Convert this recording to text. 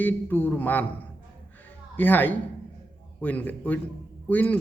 টুর মান। ইহাই উইন।